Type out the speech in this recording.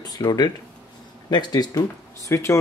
It's loaded. Next is to switch on.